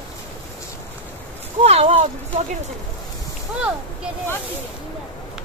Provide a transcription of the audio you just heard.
को हावा सकेको छैन। हो के अरे।